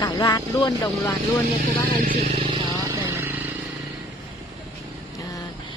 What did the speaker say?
Cả loạt luôn, đồng loạt luôn nha cô bác anh chị. Đó, đây này.